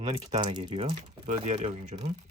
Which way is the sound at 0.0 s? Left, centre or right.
Centre.